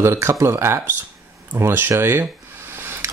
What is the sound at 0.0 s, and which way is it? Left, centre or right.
Speech, right.